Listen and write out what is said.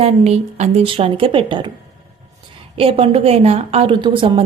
అందించడానికే పెట్టారు. ఏ పండుగ అయినా ఆ ఋతువుకు సంబంధించి.